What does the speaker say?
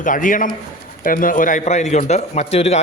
കഴിയണം എന്ന് ഒരഭിപ്രായം എനിക്കുണ്ട്. മറ്റൊരു.